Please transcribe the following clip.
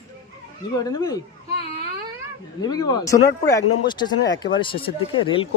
নিবি ওটা নিবি? নিবি কি বল? সোনারপুর 1 নম্বর স্টেশনের একেবারে শেষের দিকে রেল।